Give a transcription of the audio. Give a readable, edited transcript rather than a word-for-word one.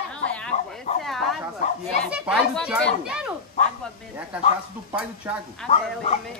Não, é água. Essa é a água. Cachaça aqui é do pai do Thiago. Água benta. É a cachaça do pai do Thiago. Água benta.